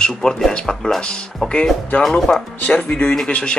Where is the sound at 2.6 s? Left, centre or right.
Left.